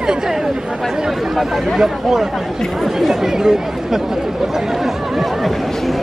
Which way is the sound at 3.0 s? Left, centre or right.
Centre.